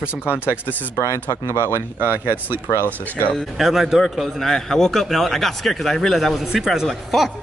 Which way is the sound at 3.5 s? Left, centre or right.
Centre.